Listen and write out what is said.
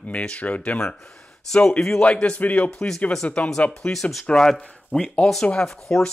Maestro dimmer. So if you like this video, please give us a thumbs up, please subscribe. We also have courses.